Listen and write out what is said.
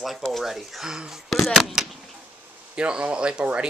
Lipo ready. What does that mean? You don't know what lipo ready